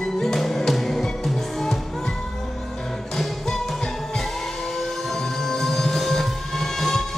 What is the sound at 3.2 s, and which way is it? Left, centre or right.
Music, centre.